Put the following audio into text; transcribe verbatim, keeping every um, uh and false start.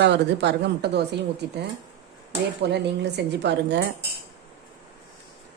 வருது பாருங்கள். முட்டை தோசையும் ஊற்றிட்டேன். இதே போல் நீங்களும் செஞ்சு பாருங்கள்.